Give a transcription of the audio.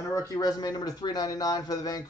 And a rookie resume number to 399 for the Vancouver.